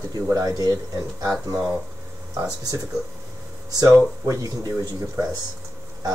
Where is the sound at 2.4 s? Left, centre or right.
Right.